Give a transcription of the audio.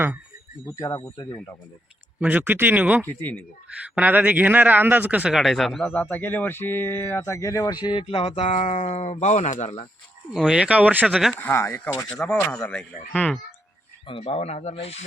गुत्याला गुत्त देऊन टाकून देतो. म्हणजे किती निघू? किती निघू. पण आता ते घेणारा अंदाज कसं काढायचा आता? अंदाज आता गेल्या वर्षी ऐकला होता 52,000ला. एका वर्षाचं का? हा, एका वर्षाचा 52,000ला ऐकला होता. मग 52,000ला ऐकलं.